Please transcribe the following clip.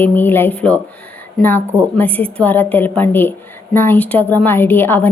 మీ లైఫ్లో నాకు మెసేజ్ ద్వారా తెలపండి. నా ఇన్స్టాగ్రామ్ ఐడి.